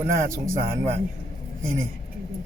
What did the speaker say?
น่าสงสารว่ะ นี่นี่